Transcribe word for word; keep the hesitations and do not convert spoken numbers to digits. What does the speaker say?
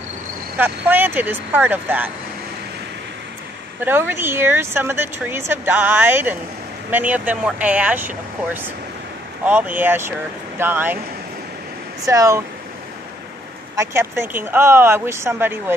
got planted as part of that. But over the years, some of the trees have died, and many of them were ash, and of course, all the ash are dying. So I kept thinking, oh, I wish somebody would.